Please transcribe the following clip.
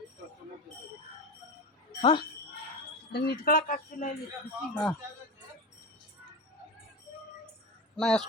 ಹಾಂ. ನಂಗೆ ನಿಂತ್ಕೊಳಕ್ ಆಗ್ತಿಲ್ಲ ಇಲ್ಲಿ. ಹಾಂ, ನಾ ಎಷ್ಟು?